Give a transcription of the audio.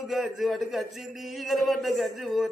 గంజి వాటికి వచ్చింది, ఈగలు పడ్డ గంజి.